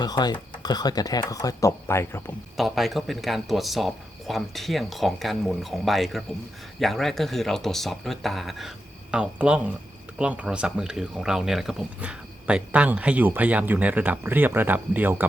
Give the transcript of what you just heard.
ค่อยๆค่อยๆกระแทกค่อยๆตบไปครับผม ต่อไปก็เป็นการตรวจสอบความเที่ยงของการหมุนของใบครับผม อย่างแรกก็คือเราตรวจสอบด้วยตา เอากล้องโทรศัพท์มือถือของเราเนี่ยแหละครับผม ไปตั้งให้อยู่พยายามอยู่ในระดับเรียบระดับเดียวกับ